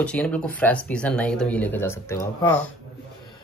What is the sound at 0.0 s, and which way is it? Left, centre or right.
Speech, centre.